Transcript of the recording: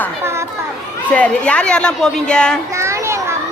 பாப்பா. சரி, யார் யாரெல்லாம் போவீங்க? நானும் எங்க.